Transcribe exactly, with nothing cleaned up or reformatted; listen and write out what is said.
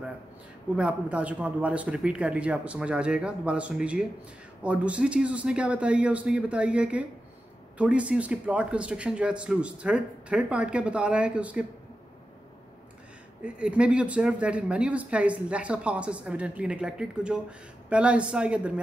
रहा है। वो मैं आपको बता चुका हूँ, आप दोबारा इसको रिपीट कर लीजिए, आपको समझ आ जाएगा, दोबारा सुन लीजिए। और दूसरी चीज़ उसने क्या बताई है? उसने ये बताई है कि थोड़ी सी उसकी प्लॉट कंस्ट्रक्शन जो है sluice. Third third part क्या बता रहा है कि उसके It may be observed that in many of his plays latter part is evidently neglected, को जो पहला हिस्सा या दरमियान।